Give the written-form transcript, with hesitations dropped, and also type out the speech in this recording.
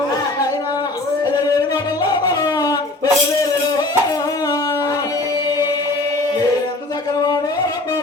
ఎంత చక్కరవాడు.